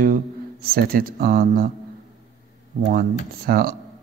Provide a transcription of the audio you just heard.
Set it on 1000.